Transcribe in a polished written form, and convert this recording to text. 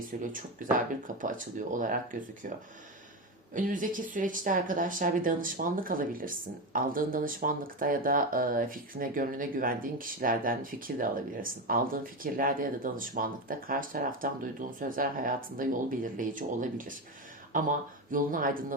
Söylüyor. Çok güzel bir kapı açılıyor olarak gözüküyor. Önümüzdeki süreçte arkadaşlar bir danışmanlık alabilirsin. Aldığın danışmanlıkta ya da fikrine, gönlüne güvendiğin kişilerden fikir de alabilirsin. Aldığın fikirlerde ya da danışmanlıkta karşı taraftan duyduğun sözler hayatında yol belirleyici olabilir. Ama yolunu aydınlatabilir.